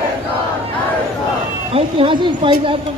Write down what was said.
ऐतिहासिक पहिचानको।